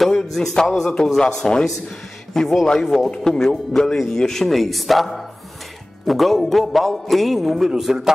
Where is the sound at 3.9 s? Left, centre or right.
Centre.